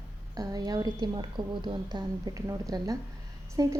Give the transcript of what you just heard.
ಯಾವ ರೀತಿ ಮಾಡ್ಕೋಬೋದು ಅಂತ ಅಂದ್ಬಿಟ್ಟು ನೋಡಿದ್ರಲ್ಲ ಸ್ನೇಹಿತರೆ.